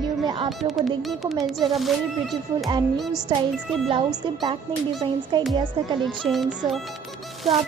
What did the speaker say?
Video में आप लोग को देखने को मिल जाएगा very beautiful and new styles के ब्लाउज़ के back neck designs का आइडियाज़ का कलेक्शंस। तो आप।